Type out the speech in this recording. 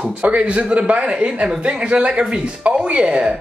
Goed. Oké, we zitten er bijna in en mijn vingers zijn lekker vies. Oh yeah!